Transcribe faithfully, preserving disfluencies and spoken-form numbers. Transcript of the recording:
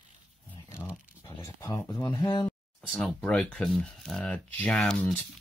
I can't pull it apart with one hand. It's an old broken, uh, jammed